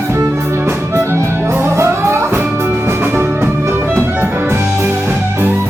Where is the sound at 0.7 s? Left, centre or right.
Right.